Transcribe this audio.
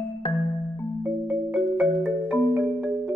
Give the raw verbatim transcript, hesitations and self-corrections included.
(no speech)